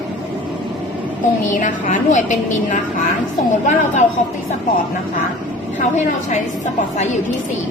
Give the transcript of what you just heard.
ตรงนี้นะคะ หน่วยเป็นมิลนะคะ สมมติว่าเราจะเอา Coffee Spot นะคะเขาให้เราใช้ spot size อยู่ที่